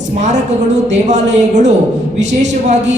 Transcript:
ಸ್ಮಾರಕಗಳು, ದೇವಾಲಯಗಳು ವಿಶೇಷವಾಗಿ.